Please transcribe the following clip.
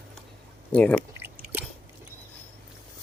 นี่ครับ